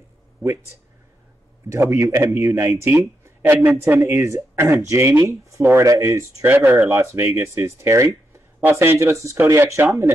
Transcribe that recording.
Wit WMU 19. Edmonton is Jamie. Florida is Trevor. Las Vegas is Terry. Los Angeles is Kodiak Sean.